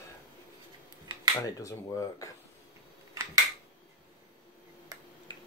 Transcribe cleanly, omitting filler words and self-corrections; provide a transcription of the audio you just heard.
And it doesn't work.